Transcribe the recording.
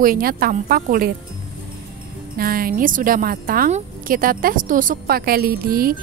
Kuenya tanpa kulit. Nah, ini sudah matang. Kita tes tusuk pakai lidi.